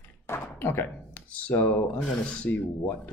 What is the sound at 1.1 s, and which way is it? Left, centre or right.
Speech, centre.